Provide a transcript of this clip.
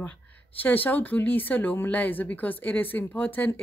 Shesha udlulise lo mlayezo because it is important.